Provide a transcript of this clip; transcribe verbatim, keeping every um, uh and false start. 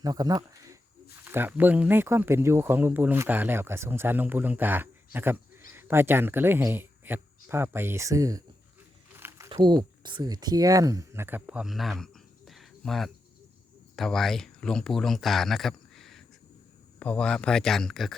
เนาะครับเนาะ กะเบิ่งในความเป็นอยู่ของหลวงปู่หลวงตาแล้วก็สงสารหลวงปู่หลวงตานะครับพระอาจารย์ก็เลยให้แอดพาไปซื้อ ธูปซื้อเทียนนะครับพร้อมน้ำ มา ถวายหลวงปู่หลวงตานะครับ เพราะว่าพระอาจารย์ก็